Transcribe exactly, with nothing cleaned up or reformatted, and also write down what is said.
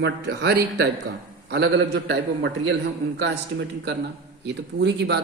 हर एक टाइप का अलग अलग जो type of material है उनका एस्टिमेटिंग करना, ये तो पूरी की बात।